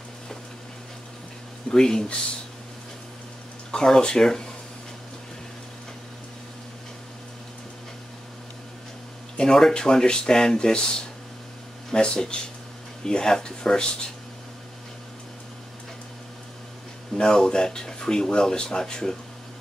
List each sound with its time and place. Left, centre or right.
1.7 s speech: centre
3.7 s speech: centre
9.4 s speech: centre
17.1 s speech: centre